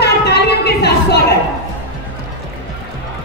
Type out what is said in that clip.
तालियों के साथ स्वागत।